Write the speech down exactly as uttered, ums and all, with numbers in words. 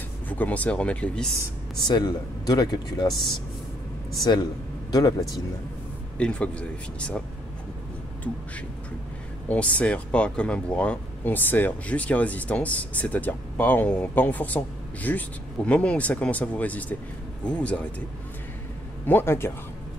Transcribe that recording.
Vous commencez à remettre les vis, celle de la queue de culasse, celle de la platine, et une fois que vous avez fini ça, vous n'y touchez plus. On serre pas comme un bourrin, on serre jusqu'à résistance, c'est-à-dire pas en, pas en forçant, juste au moment où ça commence à vous résister, vous vous arrêtez. Moins un quart.